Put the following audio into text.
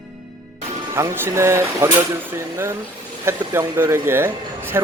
당신의 버려질 수 있는 페트병들에게.